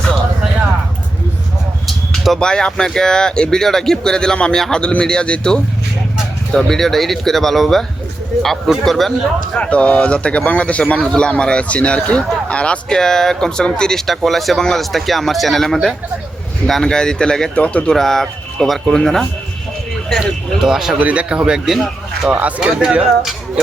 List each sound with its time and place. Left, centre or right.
1.9 s a sound: centre
2.4 s speech: centre
4.8 s speech: left; by 9.1 s centre
9.6 s speech: left
11.0 s speech: centre
12.9 s speech: centre
14.3 s speech: centre
17.5 s speech: left
17.9 s speech: centre
20.6 s speech: centre
21.0 s a man's voice: right
21.7 s speech: centre
22.3 s speech: right
22.6 s a man's voice: centre